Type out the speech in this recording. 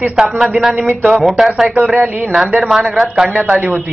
स्थापना दिनानिमित्त motorcycle rally Nanded महानगरात काढण्यात आली होती.